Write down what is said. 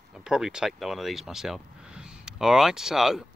I'll probably take one of these myself. All right, so